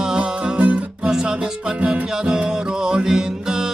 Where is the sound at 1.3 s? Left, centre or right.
Right.